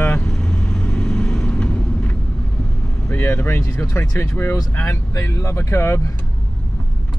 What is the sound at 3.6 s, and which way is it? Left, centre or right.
Speech, left.